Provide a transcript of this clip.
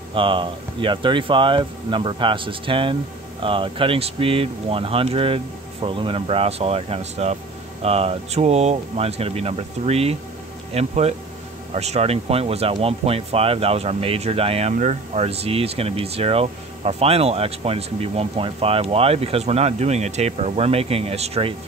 You have 35, number of passes 10, cutting speed 100 for aluminum, brass, all that kind of stuff. Tool, mine's going to be number 3, input. Our starting point was at 1.5, that was our major diameter. Our Z is going to be 0. Our final X point is going to be 1.5. Why? Because we're not doing a taper, we're making a straight